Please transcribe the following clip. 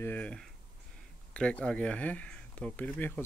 ये क्रैक आ गया है, तो फिर भी हो।